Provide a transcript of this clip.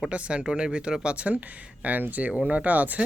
স্যান্টনের ভিতরে পাচ্ছেন। অ্যান্ড যে ওড়নাটা আছে।